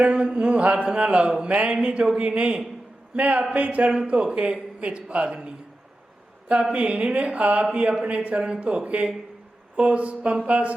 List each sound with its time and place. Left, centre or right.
0.0 s speech: right
3.9 s speech: right